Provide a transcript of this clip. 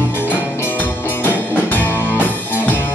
(no speech)